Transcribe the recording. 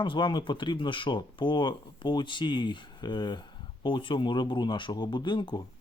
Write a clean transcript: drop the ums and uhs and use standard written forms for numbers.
Нам з вами потрібно що? По цьому ребру нашого будинку.